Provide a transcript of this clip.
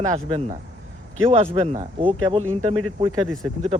আসবেন না, কেউ আসবেন না। ও কেবল ইন্টারমিডিয়েট পরীক্ষা দিচ্ছে, কিন্তু এটা।